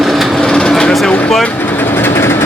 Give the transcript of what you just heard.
જશે ઉપર.